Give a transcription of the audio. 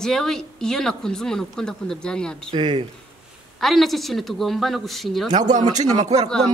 Jewe iyo nakunze umuntu ukunda akunda bya nyabyo, ari nacyo kintu tugomba no gushingiraho. Ntabwo wamuca inyuma kubera kuba.